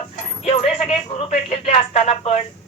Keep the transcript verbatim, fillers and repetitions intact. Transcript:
एवढे सगळे गुरु भेटलेले असताना पण.